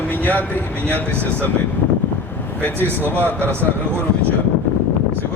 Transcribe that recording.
Міняти і мінятися самим. Хай ці слова Тараса Григоровича.